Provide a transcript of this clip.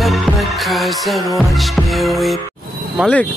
My cries and watched me weep. Malik.